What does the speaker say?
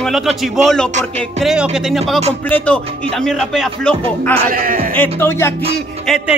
El otro chibolo, porque creo que tenía pago completo y también rapea flojo. Ay, estoy aquí, este.